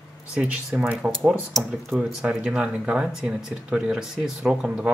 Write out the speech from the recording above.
Все часы Michael Kors комплектуются оригинальной гарантией на территории России сроком 2